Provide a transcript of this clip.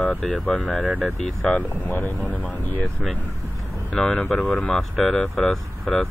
तजर्बा, मैरिड है, 30 साल उम्र इन्होंने मांगी है इसमें। 9वें नंबर पर मास्टर फरस।